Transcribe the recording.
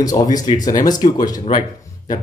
Obviously, it's an MSQ question, right? That